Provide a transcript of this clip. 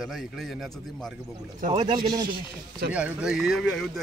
त्याला इकडे येण्याचा ते मार्ग बघू लागला. अयोध्याला गेले नाही तुम्ही? मी अयोध्या, हे बी अयोध्या.